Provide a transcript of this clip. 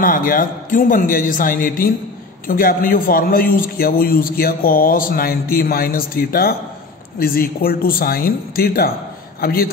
आ गया। क्यों बन गया जी साइन 18? क्योंकि आपने जो फार्मूला यूज़ किया वो यूज़ किया cos 90 minus theta is equal to sine theta। अब ये।